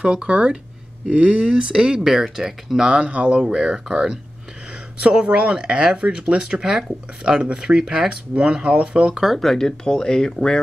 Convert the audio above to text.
Foil card is a Beartic, non-holo rare card. So overall, an average blister pack. Out of the 3 packs, 1 holofoil card, but I did pull a rare.